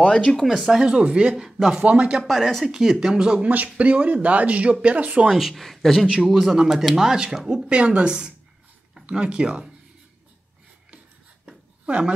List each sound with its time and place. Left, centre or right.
0.0 s speech: centre
0.5 s speech: centre
0.8 s speech: centre
1.3 s speech: centre
2.2 s speech: centre
3.4 s speech: right
5.3 s speech: centre
11.8 s speech: right